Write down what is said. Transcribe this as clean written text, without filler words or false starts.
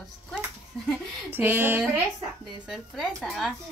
Cohetes. Sí. De sorpresa. De sorpresa, ¿va?